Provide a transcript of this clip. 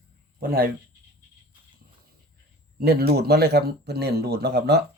เพิ่นให้ เน้นรูดมาเลยครับเพิ่นเน้นรูดเนาะครับเนาะ